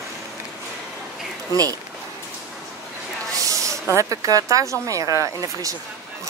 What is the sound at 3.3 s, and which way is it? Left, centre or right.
Speech, right.